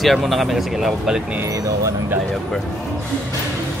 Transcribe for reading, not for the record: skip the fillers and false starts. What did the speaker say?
CR muna kami kasi kailangan magpalit ni Noah ng diaper.